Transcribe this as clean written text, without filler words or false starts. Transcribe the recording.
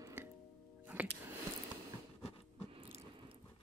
Okay.